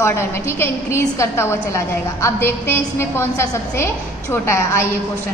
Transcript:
Order में, ठीक है, इंक्रीज करता हुआ चला जाएगा। अब देखते हैं इसमें कौन सा सबसे छोटा है। आइए क्वेश्चन।